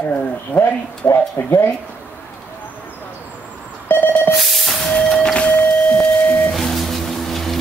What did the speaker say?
Ready, watch the gate.